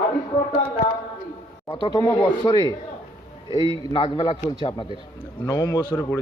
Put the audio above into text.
কততম বৎসরে এই নাগমেলা চলছে আপনাদের? নবম বছরে পড়েছে।